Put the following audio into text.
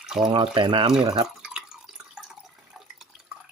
กรองเอาแต่น้ำนี่แหละครับ